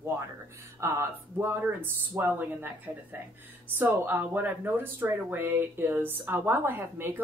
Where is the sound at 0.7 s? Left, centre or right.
Right.